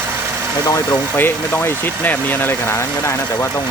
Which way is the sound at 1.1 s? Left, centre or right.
Left.